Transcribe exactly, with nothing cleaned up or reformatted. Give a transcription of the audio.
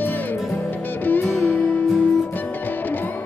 (no speech)